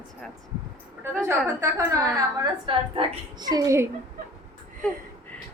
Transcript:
আচ্ছা। ওটা তো যখন তখন হয়, আমারও স্টার্ট থাকে। সেই।